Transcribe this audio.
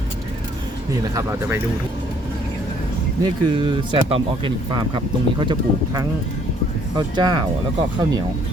นี่นะครับเราจะไปดูทุก นี่คือแซตอมออร์แกนิกฟาร์มครับ ตรงนี้เขาจะปลูกทั้ง ข้าวเจ้าแล้วก็ข้าวเหนียว